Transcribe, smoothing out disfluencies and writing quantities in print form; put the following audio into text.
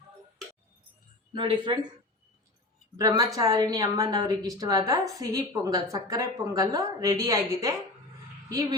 ನೋಡಿ ಫ್ರೆಂಡ್ಸ್, ಬ್ರಹ್ಮಚಾರಿಣಿ ಅಮ್ಮನವರಿಗೆ ಇಷ್ಟವಾದ ಸಿಹಿ ಪೊಂಗಲ್, ಸಕ್ಕರೆ ಪೊಂಗಲ್ಲು ರೆಡಿಯಾಗಿದೆ. ಈ.